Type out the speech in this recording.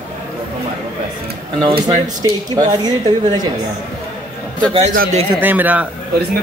तो हमारे पास पैसे हैं। अनाउंसमेंट स्टेक की बात की तभी पता चल गया। तो गाइस आप देख सकते हैं मेरा और इसमें।